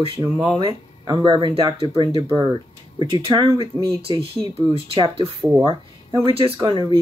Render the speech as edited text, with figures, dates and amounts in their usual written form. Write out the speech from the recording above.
Devotional Moment. I'm Reverend Dr. Brenda Byrd. Would you turn with me to Hebrews chapter 4, and we're just going to read